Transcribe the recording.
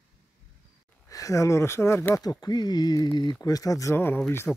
E allora sono arrivato qui in questa zona, ho visto